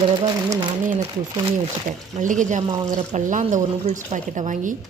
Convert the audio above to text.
தடவை வந்து நானே எனக்கு சூனியம் வச்சுட்டேன். மல்லிகை ஜாமான் வாங்குறப்பெல்லாம் அந்த ஒரு நூடுல்ஸ் பாக்கெட்டை வாங்கி.